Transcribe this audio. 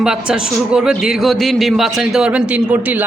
বাচ্চা শুরু করবে, দীর্ঘদিন ডিম বাচ্চা নিতে পারবেন। তিন পট্টি।